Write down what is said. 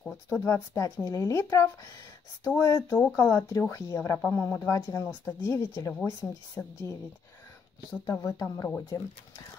Вот 125 миллилитров стоит около 3 евро, по-моему, 2,99 или 89, что-то в этом роде.